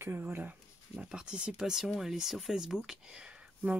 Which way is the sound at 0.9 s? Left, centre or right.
Centre.